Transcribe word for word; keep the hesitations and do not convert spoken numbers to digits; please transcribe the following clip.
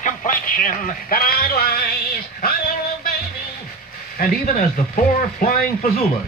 Complexion that idolized, I want a little baby. And even as the four flying Fazulas.